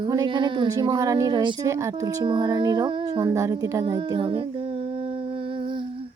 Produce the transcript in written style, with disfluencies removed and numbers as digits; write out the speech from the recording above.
এখন এখানে তুলসী মহারানী রয়েছে, আর তুলসী মহারানীরও সন্ধ্যা আরতিটা গাইতে হবে।